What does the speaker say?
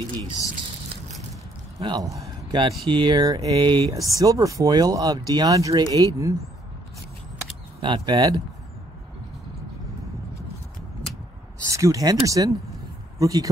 East. Well, got here a silver foil of DeAndre Ayton. Not bad. Scoot Henderson, rookie.